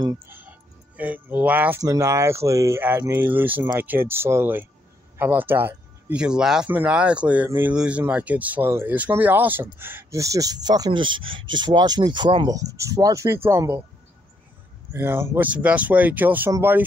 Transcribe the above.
Laugh maniacally at me losing my kid slowly. How about that? You can laugh maniacally at me losing my kid slowly. It's going to be awesome. Just watch me crumble. Just watch me crumble. You know, what's the best way to kill somebody?